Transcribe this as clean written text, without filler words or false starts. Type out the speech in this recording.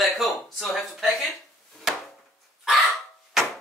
Back home. So I have to pack it.